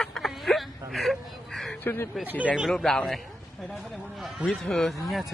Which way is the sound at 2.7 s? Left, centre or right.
Centre.